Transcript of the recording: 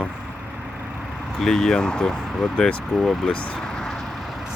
Клієнту в Одеську область.